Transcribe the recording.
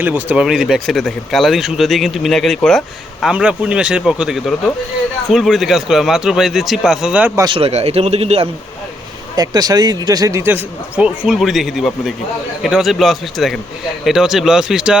বুঝতে পারবেন। এই যে ব্যাক সাইডে দেখেন, কালারিং সুতা দিয়ে কিন্তু মিনাকারি করা। আমরা পূর্ণিমা শাড়ির পক্ষ থেকে ধরো তো ফুল বডিতে কাজ করা, মাত্র প্রাইস দিচ্ছি 5500 টাকা। এটার মধ্যে কিন্তু আমি একটা শাড়ি, দুটা শাড়ি ডিটেলস ফুল বডি দেখিয়ে দিব আপনাদেরকে। এটা হচ্ছে ব্লাউজ পিসটা দেখেন, এটা হচ্ছে ব্লাউজ পিসটা।